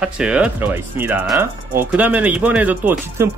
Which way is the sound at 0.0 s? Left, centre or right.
Centre.